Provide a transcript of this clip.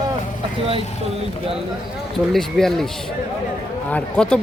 আচ্ছা ভাই, 40 42। 40 42। আর কত?